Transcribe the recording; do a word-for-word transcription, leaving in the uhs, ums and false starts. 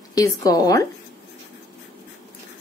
Is called.